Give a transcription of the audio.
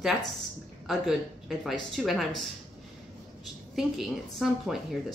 That's a good advice too. And I was thinking at some point here this